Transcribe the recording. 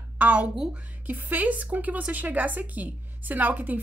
Algo que fez com que você chegasse aqui. Sinal que tem